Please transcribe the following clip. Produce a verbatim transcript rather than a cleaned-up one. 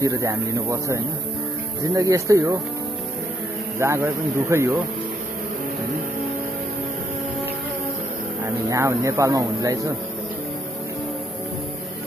तिर ध्यान दिनुपर्छ होइन। जिन्दगी यस्तै हो, जहाँ गए पनि दुःखै हो होइन। हामी यहाँ नेपालमा हुनलाई छ।